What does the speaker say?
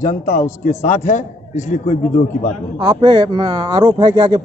जनता उसके साथ है, इसलिए कोई विद्रोह की बात नहीं। आप पे आरोप है क्या कि?